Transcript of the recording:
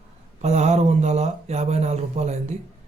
1654 రూపాయలు అయింది.